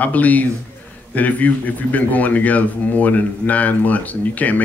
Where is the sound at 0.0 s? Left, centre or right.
Left.